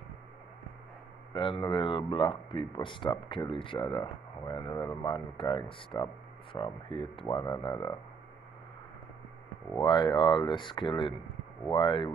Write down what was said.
When will black people stop kill each other? When will mankind stop from hate one another? Why all this killing? Why?